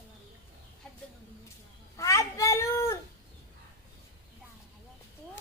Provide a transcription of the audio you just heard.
Five balloon.